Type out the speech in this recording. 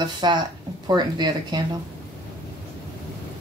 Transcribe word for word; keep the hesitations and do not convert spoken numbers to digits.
The fat and pour it into the other candle.